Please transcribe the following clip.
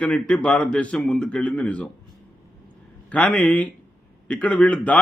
నెట్టి భారతదేశం ముందుకెళ్ళింది నిజం. కానీ ఇక్కడ వీళ్ళు.